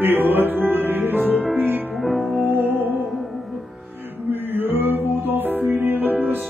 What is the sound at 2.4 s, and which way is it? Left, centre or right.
Music, right.